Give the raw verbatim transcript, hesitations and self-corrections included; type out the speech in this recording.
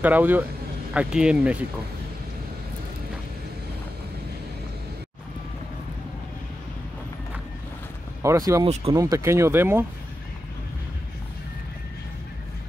Car Audio aquí en México. Ahora sí vamos con un pequeño demo.